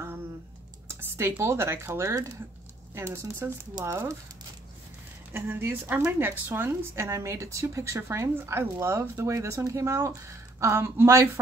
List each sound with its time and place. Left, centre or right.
0.8 s computer keyboard: right
1.4 s speech: right
5.3 s speech: right